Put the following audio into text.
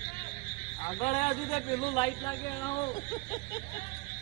આગળ હજુ તે પેલું લાઈટ લાગે એના.